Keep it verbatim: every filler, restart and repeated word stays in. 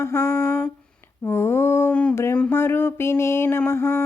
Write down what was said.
ఓం బ్రహ్మరూపిణే నమః.